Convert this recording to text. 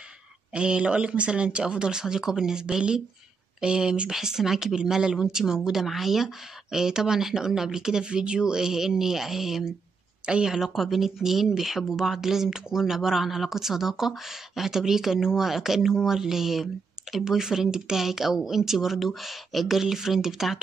لو قالك مثلا انت أفضل صديقة بالنسبة لي، مش بحس معاكي بالملل وانت موجودة معايا. طبعا إحنا قلنا قبل كده في فيديو ان اي علاقة بين اتنين بيحبوا بعض لازم تكون عبارة عن علاقة صداقة. اعتبريه كأنه هو ال boyfriend بتاعك، أو انتي برضو ال girlfriend بتاعته.